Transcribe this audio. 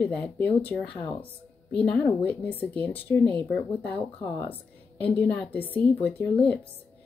That build your house. Be not a witness against your neighbor without cause, and do not deceive with your lips.